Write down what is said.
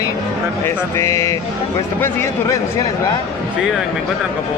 Pues te pueden seguir en tus redes sociales, ¿verdad? Sí, me encuentran como